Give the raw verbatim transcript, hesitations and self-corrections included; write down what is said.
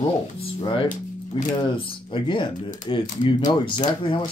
Rolls, right? Because again, it, you know exactly how much.